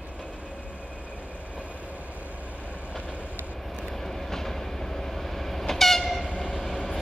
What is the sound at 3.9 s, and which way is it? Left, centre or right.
Train, centre.